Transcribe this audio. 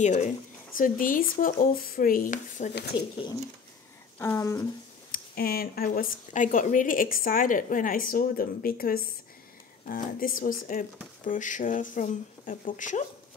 So these were all free for the taking. And I got really excited when I saw them because this was a brochure from a bookshop.